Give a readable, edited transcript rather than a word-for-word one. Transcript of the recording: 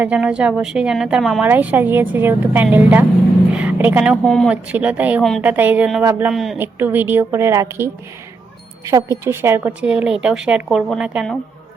সাজানো হয়েছে অবশ্যই জানো, তার মামারাই সাজিয়েছে যেহেতু প্যান্ডেলটা। আর এখানে হোম হচ্ছিল, তাই হোমটা তাই জন্য ভাবলাম একটু ভিডিও করে রাখি। সব কিছু শেয়ার করছি যেগুলো, এটাও শেয়ার করব না কেন।